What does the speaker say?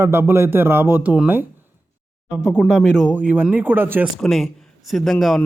డబ్బులు అయితే రాబోతూ ఉన్నాయి. తప్పకుండా మీరు ఇవన్నీ కూడా చేసుకుని సిద్ధంగా.